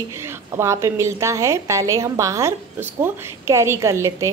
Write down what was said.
वहाँ पे मिलता है, पहले हम बाहर उसको कैरी कर लेते हैं।